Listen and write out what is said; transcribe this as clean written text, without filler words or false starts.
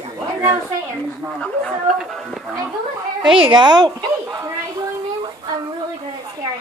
As I was saying, so I go in there. There you go. Hey, can I join in? I'm really good at scaring.